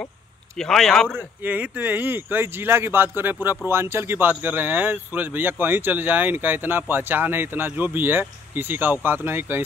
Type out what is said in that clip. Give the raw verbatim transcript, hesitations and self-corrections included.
कि हाँ यहाँ और यही तो यही कई जिला की बात कर रहे हैं, पूरा पूर्वांचल की बात कर रहे हैं। सूरज भैया कहीं चले जाएं, इनका इतना पहचान है, इतना जो भी है, किसी का औकात नहीं कहीं।